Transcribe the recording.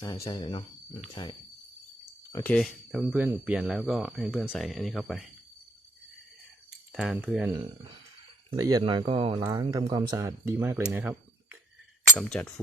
ใช่เลยเนาะใช่ โอเค ถ้าเพื่อนๆเปลี่ยนแล้วก็ให้เพื่อนใส่อันนี้เข้าไป ถ้าเพื่อน ละเอียดหน่อยก็ล้างทำความสะอาดดีมากเลยนะครับ กำจัดฝุ่น